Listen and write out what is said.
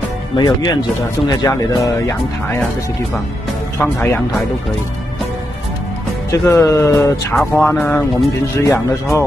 没有院子的，种在家里的阳台啊这些地方，窗台、阳台都可以。这个茶花呢，我们平时养的时候。